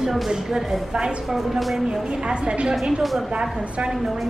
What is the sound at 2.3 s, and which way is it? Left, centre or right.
Speech, right.